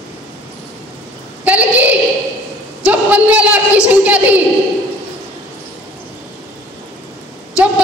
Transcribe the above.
कल की जो 15 लाख की संख्या थी, जो।